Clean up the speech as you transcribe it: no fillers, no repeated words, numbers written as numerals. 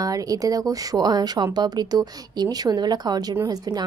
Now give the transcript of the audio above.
আর এতে দেখো শনপাপড়ি তো এমনি সন্ধ্যাবেলা খাওয়ার জন্য হাজব্যান্ড।